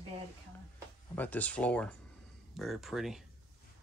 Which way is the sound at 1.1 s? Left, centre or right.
Centre.